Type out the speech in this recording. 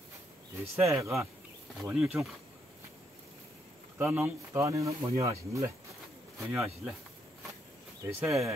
Te se ga, wo ni chung. Ta nong, ta ni no mo nya sin le. Mo nya sin le. Te se.